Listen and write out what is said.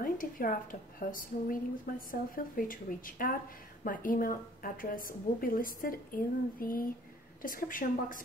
If you're after a personal reading with myself, feel free to reach out. My email address will be listed in the description box.